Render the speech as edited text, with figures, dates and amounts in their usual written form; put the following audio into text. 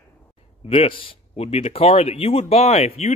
This would be the car that you would buy if you